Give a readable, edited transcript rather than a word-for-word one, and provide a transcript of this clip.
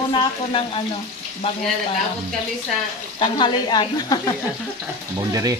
Una ako ng ano, bangus Yan, nag-abot kami sa tanghalian. Boundary.